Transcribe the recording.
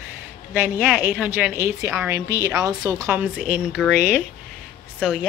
Then yeah, 880 RMB. It also comes in gray.